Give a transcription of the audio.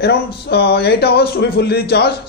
Around 8 hours to be fully charged.